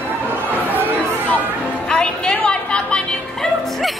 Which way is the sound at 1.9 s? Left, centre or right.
Centre.